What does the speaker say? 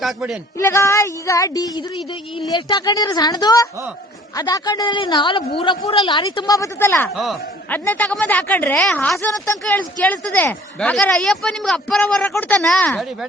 ಹಾಕ್ಬೇಡಿ. ಇಲ್ಲಗ ಈಗ ಇದ್ರ ಇದು ಇಲ್ಲಿ ಎಷ್ಟು ಹಾಕೊಂಡಿದ್ರು ಸಣ್ಣದು, ಅದ್ ಹಾಕೊಂಡ್ರಲ್ಲಿ ನಾಲ್ ಪೂರ ಪೂರ ಲಾರಿ ತುಂಬಾ ಬರ್ತದಲ್ಲ, ಅದನ್ನ ತಗೊಂಬಂದ್ ಹಾಕೊಂಡ್ರೆ ಹಾಸನ ತನಕ ಕೇಳಿಸ್ತದೆ. ಹಾಗಾದ್ರೆ ಅಯ್ಯಪ್ಪ ನಿಮ್ಗೆ ಅಪ್ಪರ ವರ ಕೊಡ್ತಾನ. ಬೇಡಿ.